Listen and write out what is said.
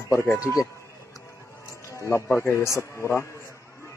Rubber का है, ठीक है, रबर का ये सब पूरा।